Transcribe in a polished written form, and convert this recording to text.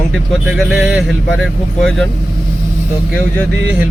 Trip করতে গেলে হেল্পারের খুব প্রয়োজন। তো কেউ যদি